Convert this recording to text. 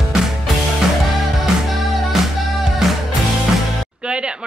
Good